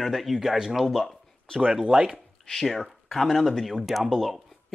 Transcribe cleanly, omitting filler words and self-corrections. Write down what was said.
That you guys are gonna love. So go ahead, like, share, comment on the video down below.